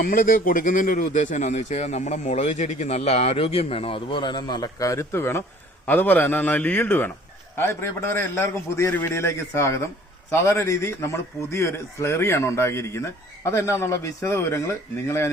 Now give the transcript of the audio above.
നമ്മളിത് കൊടുക്കുന്നതിന്റെ ഒരു ഉദ്ദേശം എന്നാന്ന് വെച്ചാൽ നമ്മുടെ മുളക് ചെടിക്ക് നല്ല ആരോഗ്യം വേണം, അതുപോലെ തന്നെ നല്ല കരുത്ത് വേണം, അതുപോലെ തന്നെ നല്ല ഈൽഡ് വേണം. ഹായ് പ്രിയപ്പെട്ടവരെ, എല്ലാവർക്കും പുതിയൊരു വീഡിയോയിലേക്ക് സ്വാഗതം. സാധാരണ രീതി നമ്മൾ പുതിയൊരു സ്ലറിയാണ് ഉണ്ടാക്കിയിരിക്കുന്നത്. അതെന്നാന്നുള്ള വിശദ വിവരങ്ങൾ നിങ്ങളെ ഞാൻ